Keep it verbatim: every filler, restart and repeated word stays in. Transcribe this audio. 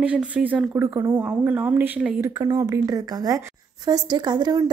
Nomination free zone கொடுக்கணும், அவங்க நாமினேஷனில் இருக்கணும் அப்படின்றதுக்காக ஃபர்ஸ்ட்டு கதிரவன்.